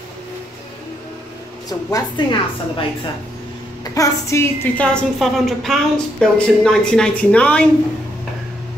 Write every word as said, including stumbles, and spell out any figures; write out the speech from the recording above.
It's a Westinghouse elevator. Capacity three thousand five hundred pounds, built in nineteen eighty-nine.